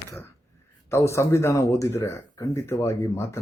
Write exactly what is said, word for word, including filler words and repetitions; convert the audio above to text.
ತಾವು ಸಂವಿಧಾನ ಓದಿದರೆ ಖಂಡಿತವಾಗಿ ಮಾತನಾಡಿ.